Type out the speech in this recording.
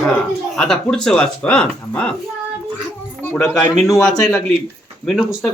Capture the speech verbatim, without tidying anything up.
हा, आता पुढचं वाचतो. हा, थांबा. पुढं काय? मिनू वाचायला लागली. मिनू, पुस्तक.